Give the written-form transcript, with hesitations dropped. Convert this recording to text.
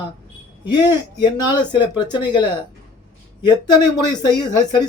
ஏன் என்னால் சில பிரச்சனைகளை எத்தனை முறை சரி.